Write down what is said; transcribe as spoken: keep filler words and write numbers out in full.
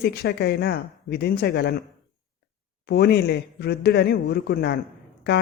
శిక్షకైనా విధించగలను. పోనీలే, వృద్ధుడని ఊరుకున్నాను.